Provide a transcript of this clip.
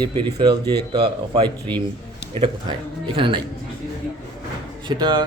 Peripheral যে একটা white রিম, এটা কোথায়? এখানে নাই। সেটা।